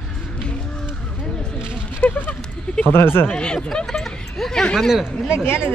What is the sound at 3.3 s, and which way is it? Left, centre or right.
Speech, centre.